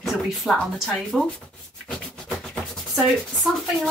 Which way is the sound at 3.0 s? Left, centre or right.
Centre.